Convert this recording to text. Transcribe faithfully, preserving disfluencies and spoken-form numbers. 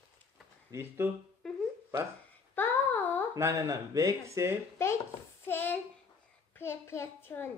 Listo? Mhm. Was? Bo. Nein, nein, nein. Wechsel. Wechsel Präposition.